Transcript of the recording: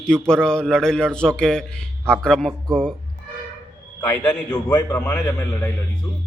ઉપર લડાઈ લડશો કે આક્રમક? કાયદાની જોગવાઈ પ્રમાણે જ અમે લડાઈ લડીશું.